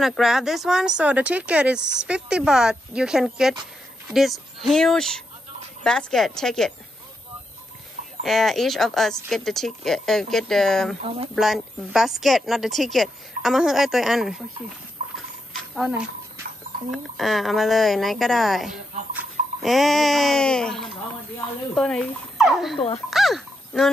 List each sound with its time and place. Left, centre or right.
0.0 s speech: centre
8.2 s speech: centre
11.0 s speech: right
11.3 s speech: centre
15.5 s a sound: centre
16.9 s speech: centre